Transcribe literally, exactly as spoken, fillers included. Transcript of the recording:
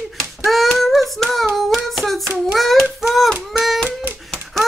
There is no instance away from me.